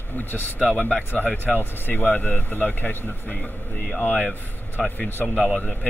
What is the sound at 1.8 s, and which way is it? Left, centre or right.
Speech, left.